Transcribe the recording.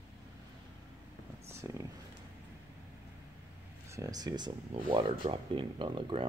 Let's see. See, I see some the water dropping on the ground.